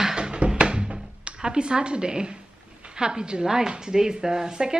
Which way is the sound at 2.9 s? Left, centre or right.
Centre.